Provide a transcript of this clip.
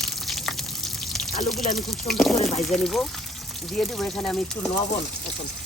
আলুগুলো আমি খুব সুন্দর করে ভাইজা নিব। দিয়ে দিব এখানে আমি একটু লবণ এখন।